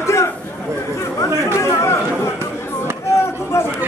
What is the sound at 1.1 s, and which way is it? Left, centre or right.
Chatter, left.